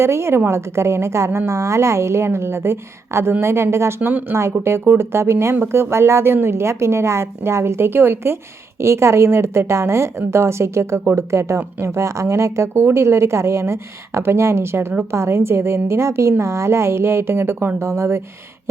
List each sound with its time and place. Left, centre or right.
0.0 s a woman's voice: right